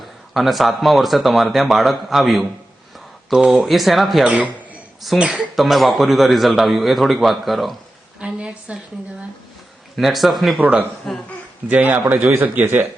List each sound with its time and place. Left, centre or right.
0.0 s speech: centre
4.3 s a man's voice: centre
5.0 s speech: centre
8.2 s a woman's voice: centre
9.9 s speech: centre
10.6 s speech: centre
11.1 s speech: centre
11.7 s speech: centre